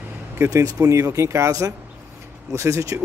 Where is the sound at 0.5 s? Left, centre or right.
Right.